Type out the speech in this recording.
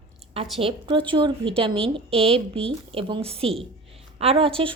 আছে প্রচুর vitamin A, B এবং সি। আরও আছে।